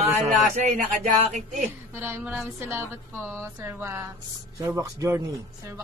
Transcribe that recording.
Lasa eh, naka-jacket eh. Maraming maraming salamat po, Sir Wax. Sir Wax Journey. Sir.